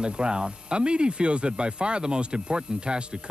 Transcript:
The ground. Amidi feels that by far the most important task to